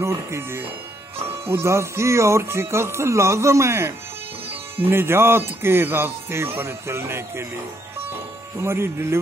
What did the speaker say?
Note कीजिए, उदासी और शिकस्त लाजम है निजात के रास्ते पर चलने के लिए। तुम्हारी।